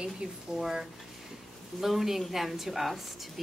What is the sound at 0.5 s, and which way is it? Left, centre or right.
A woman's voice, centre.